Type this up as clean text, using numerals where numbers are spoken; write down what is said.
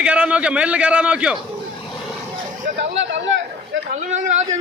കയറാൻ നോക്കിയോ, മേളിൽ കയറാൻ നോക്കിയോ.